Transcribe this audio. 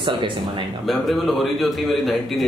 साल कैसे मनाएंगे? मेमोरेबल होली जो थी मेरी।